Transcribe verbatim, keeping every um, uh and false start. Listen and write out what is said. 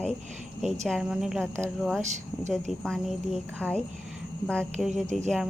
এই জার্মানি লতার রস যদি পানি দিয়ে খায় বা কেউ যদি জার্মানি।